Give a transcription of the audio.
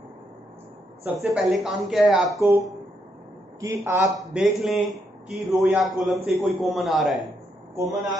सबसे पहले काम क्या है आपको कि आप देख लें कि रो या कॉलम से कोई कॉमन आ रहा है, कॉमन आ।